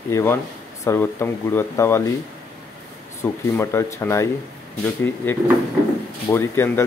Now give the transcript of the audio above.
A1 सर्वोत्तम गुणवत्ता वाली सूखी मटर छनाई, जो कि एक बोरी के अंदर।